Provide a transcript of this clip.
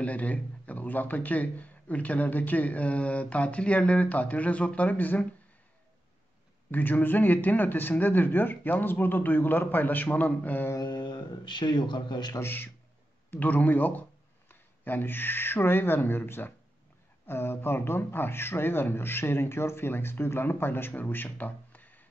Ya da uzaktaki ülkelerdeki tatil yerleri, tatil resortları bizim gücümüzün yettiğinin ötesindedir diyor. Yalnız burada duyguları paylaşmanın şey yok arkadaşlar. Durumu yok. Yani şurayı vermiyor bize. Pardon. Ha, şurayı vermiyor. Sharing your feelings. Duygularını paylaşmıyor bu şıkta.